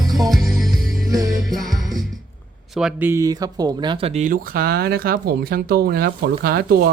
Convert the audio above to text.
คง เลิกลา สวัสดีครับผมนะครับสวัสดีลูกค้านะครับผมช่างโต้งนะครับของลูกค้าตัว